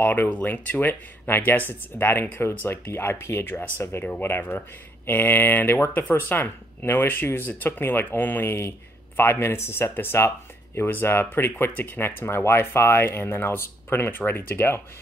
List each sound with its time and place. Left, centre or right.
0.0 s speech: left
3.5 s speech: left